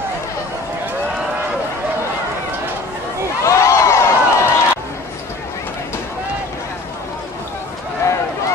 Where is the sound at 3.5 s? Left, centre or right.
Left.